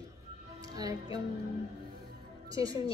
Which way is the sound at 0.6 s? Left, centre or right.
Centre.